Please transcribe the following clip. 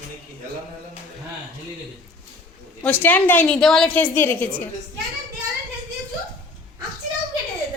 ও stand দেয়নি, দেওয়ালে ঠেস দিয়ে রেখেছে। কেন দেওয়ালে ঠেস দিয়েছো? আঁকছিলাম কেটে যেতে।